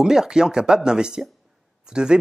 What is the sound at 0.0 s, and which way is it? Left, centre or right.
Speech, centre.